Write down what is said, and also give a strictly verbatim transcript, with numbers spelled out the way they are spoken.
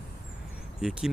Які.